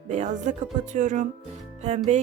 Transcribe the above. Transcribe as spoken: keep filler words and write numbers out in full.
Beyazla kapatıyorum. Pembeye.